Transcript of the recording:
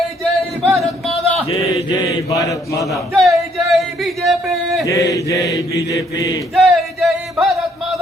Jai Bharat Mata. Jai Jai Bharat Mata. Jai Jai BJP. Jai Jai BJP. Jai Jai Bharat Mata.